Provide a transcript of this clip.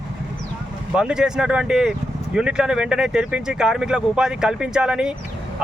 బంద్ చేసినటువంటి యూనిట్లను వెంటనే తెరిపించి కార్మికులకు ఉపాధి కల్పించాలని.